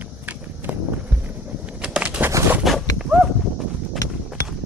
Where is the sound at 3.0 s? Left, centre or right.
Centre.